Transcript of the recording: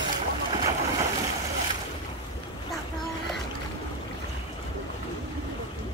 (no speech)